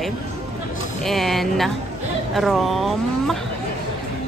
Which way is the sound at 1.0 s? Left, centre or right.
Centre.